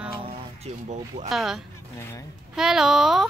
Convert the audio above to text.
ជាអំបូរពួកហ្នឹងហើយ Hello.